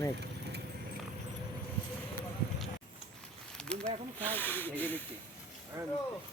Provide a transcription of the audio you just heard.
অনেক।